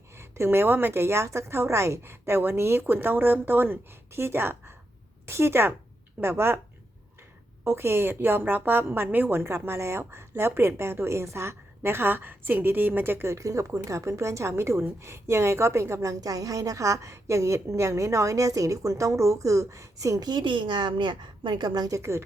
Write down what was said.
ถึงแม้ว่ามันจะยากสักเท่าไหร่ แต่วันนี้คุณต้องเริ่มต้นที่จะแบบว่า โอเค ยอมรับว่ามันไม่หวนกลับมาแล้ว แล้วเปลี่ยนแปลงตัวเองซะนะคะ สิ่งดีๆ มันจะเกิดขึ้นกับคุณค่ะเพื่อนๆชาวมิถุน ยังไงก็เป็นกำลังใจให้นะคะ อย่างน้อยๆเนี่ยสิ่งที่คุณต้องรู้คือสิ่งที่ดีงามเนี่ยมันกำลังจะเกิด